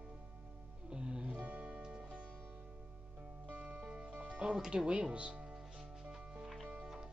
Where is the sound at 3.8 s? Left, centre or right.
Right.